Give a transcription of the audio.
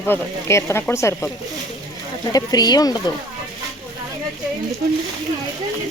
సరిపోదు, కీర్తన కూడా సరిపోదు. అంటే ఫ్రీ ఉండదు.